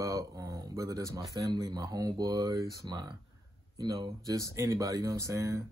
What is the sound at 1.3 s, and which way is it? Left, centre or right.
Speech, centre.